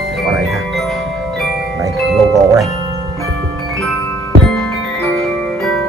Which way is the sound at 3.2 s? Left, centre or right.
Right.